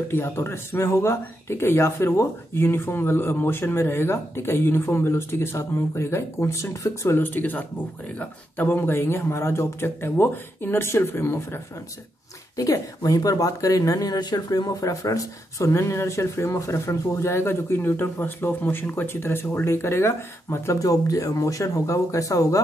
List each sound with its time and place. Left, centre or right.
0.1 s speech: left
7.2 s speech: left
12.5 s speech: left
20.8 s speech: left